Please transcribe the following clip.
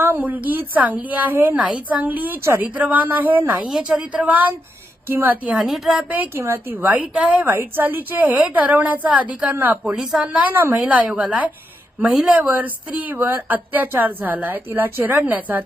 मुलगी चांगली आहे, नाही चांगली, चरित्रवान आहे, नाहीये चरित्रवान, किंवा ती हनी ट्रॅप आहे किंवा ती वाईट आहे, वाईट चालीचे, हे ठरवण्याचा अधिकार ना पोलिसांना आहे ना महिला आयोगाला आहे. महिलेवर, स्त्रीवर अत्याचार झालाय, तिला चिरडण्याचा.